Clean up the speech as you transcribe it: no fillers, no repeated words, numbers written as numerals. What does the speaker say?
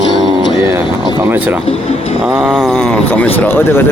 예, 가만히 있어라. 아, 가만히 있어라. 어디가.